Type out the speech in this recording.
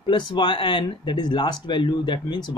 plus yn, that is last value, that means.